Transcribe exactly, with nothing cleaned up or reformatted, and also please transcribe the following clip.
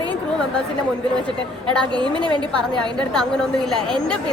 Crew മെമ്പേഴ്സിന്റെ മുൻപിൽ വെച്ചിട്ട് എടാ ഗെയിമിന് വേണ്ടി പറഞ്ഞു, അതിന്റെ അടുത്ത് അങ്ങനൊന്നുമില്ല എന്റെ.